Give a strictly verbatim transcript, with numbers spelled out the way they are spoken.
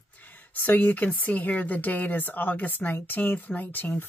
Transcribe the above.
So you can see here the date is August nineteenth, nineteen.